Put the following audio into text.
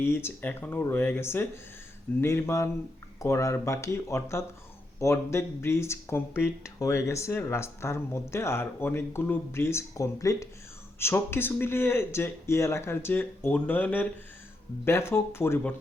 Bridge এখনও রয়ে গেছে নির্মাণ করার বাকি, অর্থাৎ অর্ধেক ব্রিজ কমপ্লিট হয়ে গেছে রাস্তার মধ্যে, আর অনেকগুলো ব্রিজ কমপ্লিট। সব কিছু মিলিয়ে যে এই এলাকার যে উন্নয়নের ব্যাপক পরিবর্তন।